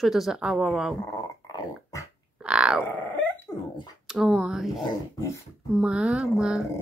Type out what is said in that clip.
Что это за ау-ау-ау? Ау. Ой, мама.